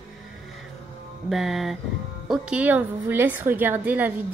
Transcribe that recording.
Bah, ok, on vous laisse regarder la vidéo.